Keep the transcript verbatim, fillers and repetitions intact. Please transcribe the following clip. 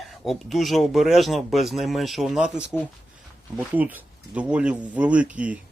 Об- Дуже обережно, без найменшого натиску, бо тут доволі великий.